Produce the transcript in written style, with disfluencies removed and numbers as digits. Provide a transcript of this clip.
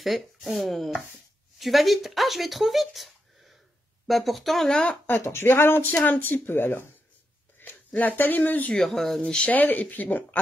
Fait, tu vas vite. Ah, je vais trop vite. Bah pourtant là, attends, je vais ralentir un petit peu alors. Là, t'as les mesures, Michel. Et puis bon,